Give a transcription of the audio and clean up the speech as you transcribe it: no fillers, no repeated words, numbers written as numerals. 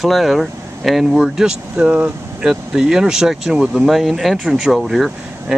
Clères, and we're just at the intersection with the main entrance road here.